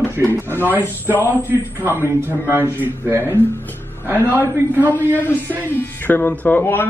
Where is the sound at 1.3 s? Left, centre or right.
Right.